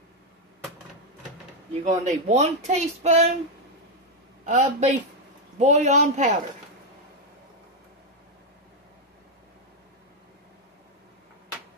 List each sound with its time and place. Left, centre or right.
1.9 s speech: right
4.5 s speech: right